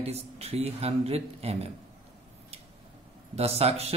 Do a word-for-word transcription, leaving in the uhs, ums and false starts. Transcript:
Is three hundred millimeters. The suction.